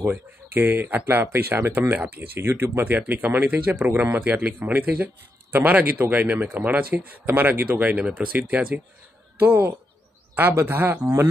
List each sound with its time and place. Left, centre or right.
0.0 s a man's voice: right
9.4 s speech: right